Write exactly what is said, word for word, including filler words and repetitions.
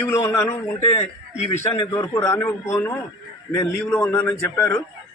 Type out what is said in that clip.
లీవ్లో ఉన్నాను, ఉంటే ఈ విషయాన్ని ఇంతవరకు రానివ్వకపోను, నేను లీవ్లో ఉన్నానని చెప్పారు.